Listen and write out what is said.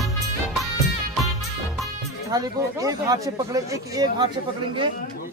थाली को एक हाथ से पकड़े, एक हाथ से पकड़ेंगे।